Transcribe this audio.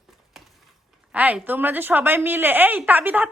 এই তোমরা যে সবাই মিলে, এই তাবিদ হাত।